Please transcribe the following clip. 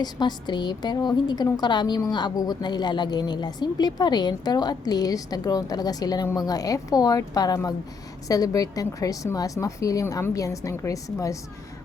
Christmas tree, pero hindi ganun karami yung mga abubot na nilalagay nila. Simple pa rin, pero at least nagkaroon talaga sila ng mga effort para mag-celebrate ng Christmas, ma-feel yung ambience ng Christmas.